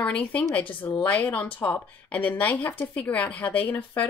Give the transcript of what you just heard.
Or anything, they just lay it on top, and then they have to figure out how they're going to